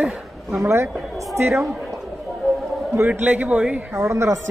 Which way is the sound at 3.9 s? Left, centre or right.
Right.